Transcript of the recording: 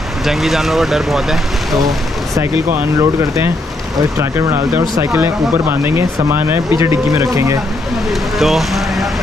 जंगली जानवरों का डर बहुत है, तो साइकिल को अनलोड करते हैं और ट्रैकर में डालते हैं और साइकिल ऊपर बांधेंगे, सामान है पीछे डिक्की में रखेंगे। तो।